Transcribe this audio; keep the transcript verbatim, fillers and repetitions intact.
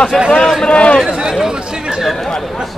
¡Hombre!